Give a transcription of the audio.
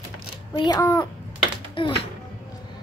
We are.